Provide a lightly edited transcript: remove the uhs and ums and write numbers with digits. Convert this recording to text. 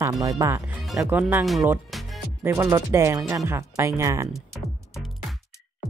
300 บาท แล้วก็นั่งรถ เรียกว่ารถแดงแล้วกันค่ะ ไปงาน